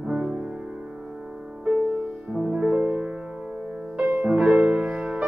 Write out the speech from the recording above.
(no speech)